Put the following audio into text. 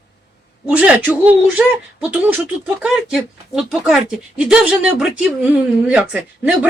Уже, чого уже? Тому що тут по карті, от по карті, іде вже необратим, ну як це, необратим.